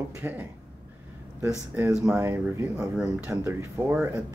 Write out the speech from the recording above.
Okay, this is my review of room 1034 at